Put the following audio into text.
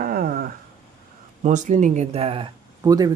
Mostly நீங்கள் இந்த பூதேவி.